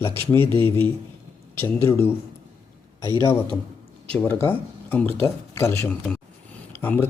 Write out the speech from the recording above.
లక్ష్మీదేవి, చంద్రుడు, ఐరావతం, చివరగా అమృత కలశం. అమృత.